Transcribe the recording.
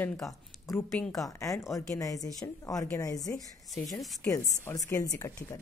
का, ग्रुपिंग का and organisation skills और स्किल्स इकट्ठी करनी।